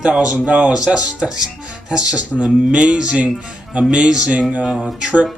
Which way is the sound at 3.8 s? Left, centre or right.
Right.